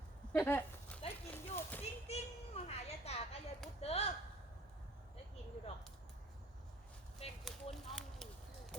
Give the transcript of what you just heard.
ได้กินอยู่ติ้งติ้งมาหายายจ๋ากับยายพุทธเด้อ ได้กินอยู่ดอก แบ่งกูคนน้องอยู่